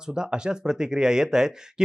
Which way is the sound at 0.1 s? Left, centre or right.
Right.